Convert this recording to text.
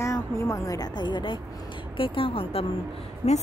Cao như mọi người đã thấy ở đây. Cây cao khoảng tầm mét.